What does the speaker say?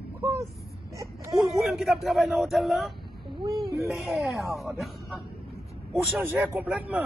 Course. Ou menm ki t ap travay nan otèl la? Wi. Merde! Ou chanje konplètman.